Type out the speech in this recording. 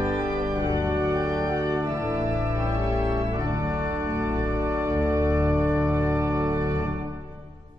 (no speech)